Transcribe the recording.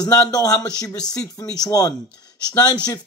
Not know how much he received from each one.